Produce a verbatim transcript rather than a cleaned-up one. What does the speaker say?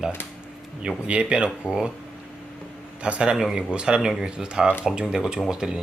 요거 얘 빼놓고 다 사람용이고 사람용 중에서도 다 검증되고 좋은 것들이.